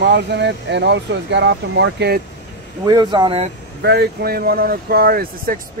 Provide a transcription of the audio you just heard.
Miles in it, and also it's got aftermarket wheels on it. Very clean one owner car. It's a 6-speed.